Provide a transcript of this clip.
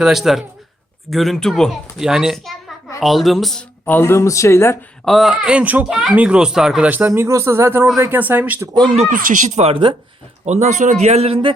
Arkadaşlar, görüntü bu. Yani aldığımız şeyler en çok Migros'ta arkadaşlar. Migros'ta zaten oradayken saymıştık. 19 çeşit vardı. Ondan sonra diğerlerinde.